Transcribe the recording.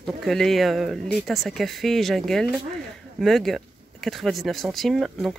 Donc les tasses à café Jungle, mug 99 centimes. Donc.